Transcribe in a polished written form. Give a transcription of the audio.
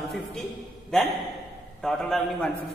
150, then total revenue 150.